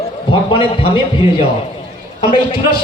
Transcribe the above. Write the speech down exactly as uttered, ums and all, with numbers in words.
ভগবানের ধামে ফিরে যাওয়া। আমরা এই চুরাশি।